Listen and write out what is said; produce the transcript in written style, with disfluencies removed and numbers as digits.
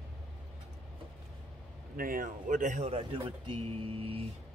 Now, what the hell did I do with the...